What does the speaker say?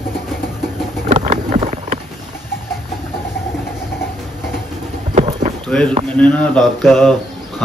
तो यार मैंने ना रात का।